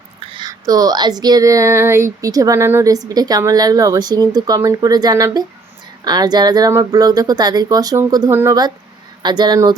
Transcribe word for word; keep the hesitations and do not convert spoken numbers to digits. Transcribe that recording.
তো আজকের এই পিঠে বানানোর রেসিপিটা কেমন লাগলো অবশ্যই কিন্তু কমেন্ট করে জানাবে। আর যারা যারা আমার ব্লগ দেখো তাদেরকে অসংখ্য ধন্যবাদ। আর যারা নতুন।